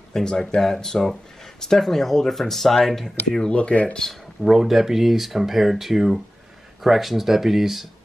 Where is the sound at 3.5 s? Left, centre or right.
Left.